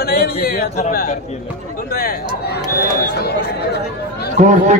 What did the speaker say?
नहीं, ये सुन रहे हैं। स्कोर।